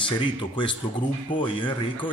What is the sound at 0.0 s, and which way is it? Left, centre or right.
Speech, centre.